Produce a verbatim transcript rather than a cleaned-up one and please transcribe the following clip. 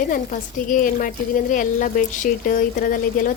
ನಾನು ಫಸ್ಟಿಗೆ ಏನು ಮಾಡ್ತಿದ್ದೀನಿ ಅಂದರೆ, ಎಲ್ಲ ಬೆಡ್ಶೀಟ್ ಈ ಥರದೆಲ್ಲ ಇದೆಯಲ್ವ.